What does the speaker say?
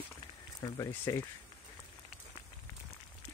Everybody's safe.